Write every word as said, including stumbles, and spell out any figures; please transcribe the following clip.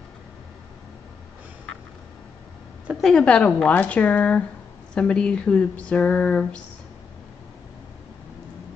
Something about a watcher, somebody who observes.